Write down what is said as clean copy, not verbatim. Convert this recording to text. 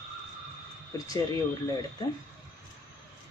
ഒരു ചെറിയ ഉരുള എടുത്ത്.